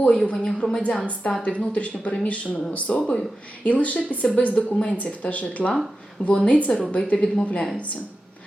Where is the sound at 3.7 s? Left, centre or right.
Left.